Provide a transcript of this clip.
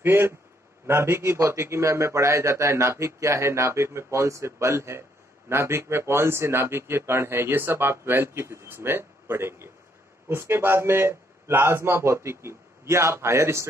फिर नाभिकीय भौतिकी में हमें पढ़ाया जाता है नाभिक क्या है, नाभिक में कौन से बल है, नाभिक में कौन से नाभिकीय कण है, ये सब आप 12th की फिजिक्स में पढ़ेंगे। उसके बाद में प्लाज्मा भौतिकी, ये आप हायर।